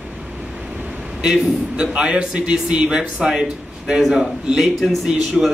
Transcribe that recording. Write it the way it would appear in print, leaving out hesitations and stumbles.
If the IRCTC website, there's a latency issue.